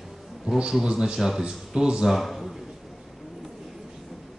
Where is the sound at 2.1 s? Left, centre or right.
Centre.